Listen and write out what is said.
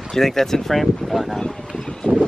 Do you think that's in frame? Oh, no.